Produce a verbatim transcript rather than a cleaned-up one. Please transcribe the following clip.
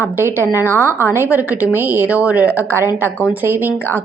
Update என்னென்னா, அனைவருக்கிட்டுமே ஏதோ ஒரு current account, saving.